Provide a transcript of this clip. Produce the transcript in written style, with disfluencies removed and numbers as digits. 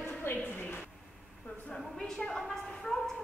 To play today? So will we shout on Mr. Frog to